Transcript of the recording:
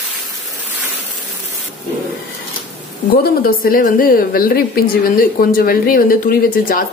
கோதுமை தோசையில வந்து வெள்ளரி பிஞ்சு வந்து கொஞ்சம் வெள்ளரி வந்து துருவி வச்சு ஜாஸ்தி.